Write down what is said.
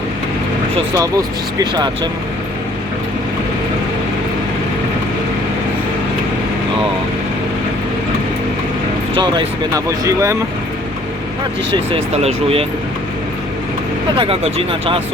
Przesuwą z przyspieszaczem. O. Wczoraj sobie nawoziłem, a dzisiaj sobie stalerzuję. To taka godzina czasu.